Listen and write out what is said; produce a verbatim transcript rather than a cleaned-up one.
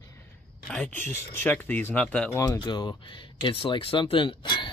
I just checked these not that long ago. It's like something.